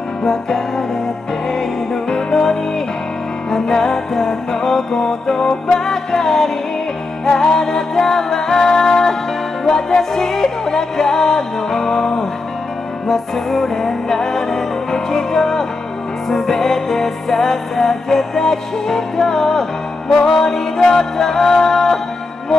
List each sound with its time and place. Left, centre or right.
0.2 s music: centre
13.5 s music: centre